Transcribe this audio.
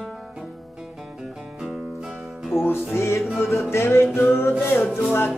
O signo do teu estudo eu tô.